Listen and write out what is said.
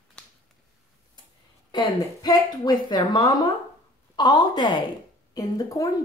And they pecked with their mama all day in the corn.